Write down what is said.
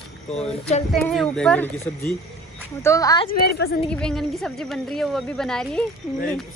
तो चलते हैं ऊपर। बैंगन की सब्जी। तो आज मेरी पसंद की बैंगन की सब्जी बन रही है, वो अभी बना रही है।